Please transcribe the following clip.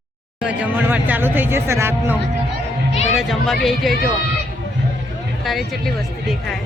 જમણવાર ચાલુ થઈ જશે રાતનો, બધા જમવા બેસી જજો. અત્યારે કેટલી વસ્તી દેખાય.